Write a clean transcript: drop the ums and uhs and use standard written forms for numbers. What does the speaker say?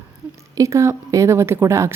ఇక వేదవతి కూడా.